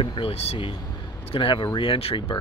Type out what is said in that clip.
Couldn't really see. It's going to have a re-entry burn.